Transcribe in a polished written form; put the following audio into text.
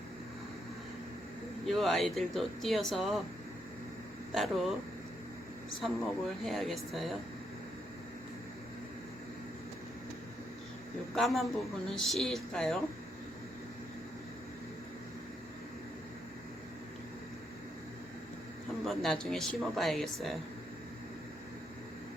요 아이들도 띄어서 따로 삽목을 해야겠어요. 요 까만 부분은 씨일까요? 한번 나중에 심어 봐야겠어요.